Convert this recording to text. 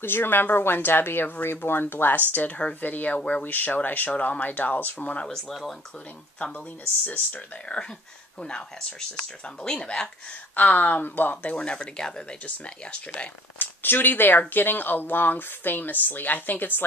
Do you remember when Debbie of Reborn Blessed did her video where I showed all my dolls from when I was little, including Thumbelina's sister there, who now has her sister Thumbelina back. Well, they were never together. They just met yesterday. Judy, they are getting along famously. I think it's